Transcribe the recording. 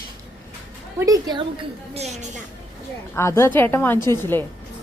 നമുക്ക്. അത് ചേട്ടൻ വാങ്ങിച്ചു വെച്ചില്ലേ?